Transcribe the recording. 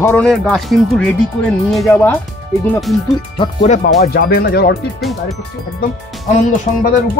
ধরনের গাছ কিন্তু রেডি করে নিয়ে যাওয়া, এগুলো কিন্তু ঝট করে পাওয়া যাবে না। যারা অর্কিড প্রেমী তাদের পক্ষে একদম আনন্দ সংবাদের উপর।